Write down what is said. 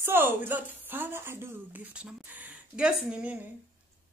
So without further ado, gift number, guess ni nini?